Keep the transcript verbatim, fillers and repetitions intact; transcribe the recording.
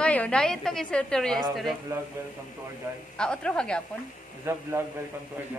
Ayo, na itong istorya istorya. Uh, What's up vlog, welcome to our guys. Ah, otro kagapon. What's up vlog, welcome to our guys.